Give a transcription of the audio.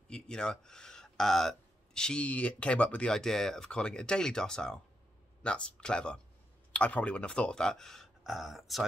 You know, she came up with the idea of calling it a Daily Docile. That's clever. I probably wouldn't have thought of that. So I